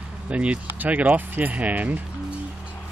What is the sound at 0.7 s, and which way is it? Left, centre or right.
Speech, right.